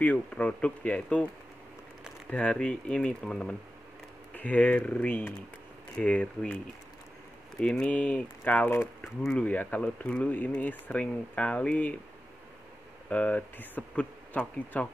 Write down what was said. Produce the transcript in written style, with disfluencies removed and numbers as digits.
Review produk yaitu dari ini teman-teman, Gery. Ini kalau dulu ya, kalau dulu ini sering kali disebut Choki-Choki.